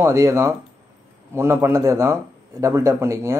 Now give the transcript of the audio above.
அதே தான், முன்ன பண்ணதே தான். டபுள் டேப் பண்ணிக்கங்க.